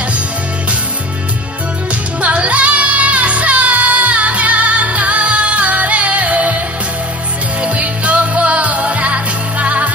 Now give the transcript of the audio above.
Ma lasciami andare, segui il tuo cuore, arriva.